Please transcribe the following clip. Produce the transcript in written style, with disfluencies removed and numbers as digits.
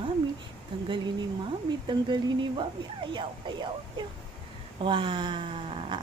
Mami, tanggalin ni Mami, tanggalin ni Mami. Ayaw, ayaw, ayaw. Wow.